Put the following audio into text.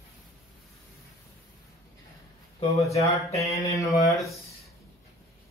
तो बचा tan inverse।